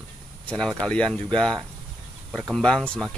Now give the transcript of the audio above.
Channel kalian juga berkembang semakin.